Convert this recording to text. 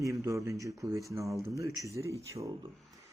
24. Kuvvetini aldığımda 3 üzeri 2 oldu.